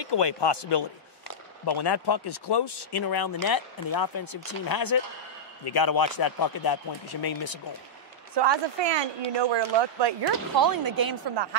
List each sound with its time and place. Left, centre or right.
0.0 s speech: left
8.4 s speech: right
10.5 s speech: right